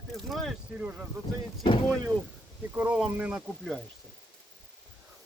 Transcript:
Ти знаєш, Сережа, за цією ціною ти коровам не накупляєшся.